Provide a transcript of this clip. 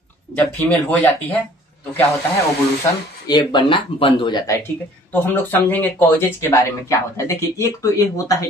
जब फीमेल हो जाती है तो क्या होता है, ओवुलेशन एक बनना बंद हो जाता है, ठीक है। तो हम लोग समझेंगे कॉजेज के बारे में क्या होता है। देखिए एक तो ये होता है।